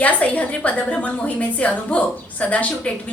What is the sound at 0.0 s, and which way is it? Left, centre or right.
A woman's voice, centre.